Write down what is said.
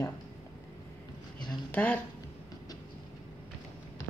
Levantar.